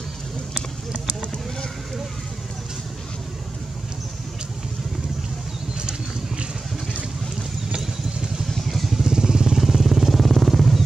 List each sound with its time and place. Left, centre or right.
0.9 s vehicle: left
5.8 s vehicle: right
8.6 s vehicle: centre
9.0 s vehicle: right
9.6 s vehicle: centre